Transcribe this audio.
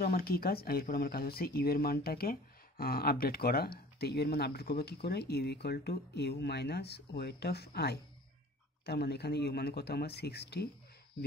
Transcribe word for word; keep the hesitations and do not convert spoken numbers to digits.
আমার কী কাজ? এরপর আমার কাজ হচ্ছে ইউ এর মানটাকে আপডেট করা। তো ইউ এর মান আপডেট করবো কী করে? U equal to U minus weight of I. তার মানে এখানে ইউ মানে কত আমার? সিক্সটি।